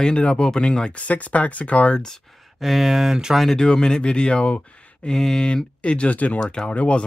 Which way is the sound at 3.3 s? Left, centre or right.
Centre.